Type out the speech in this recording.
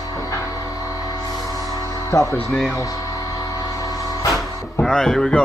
Tough as nails. All right, here we go.